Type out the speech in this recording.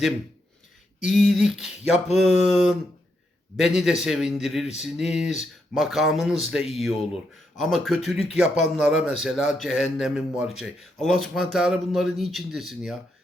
İyilik yapın, beni de sevindirirsiniz, makamınız da iyi olur. Ama kötülük yapanlara mesela cehennemin var şey. Allah Subhanahu Teala bunları niçin desin ya?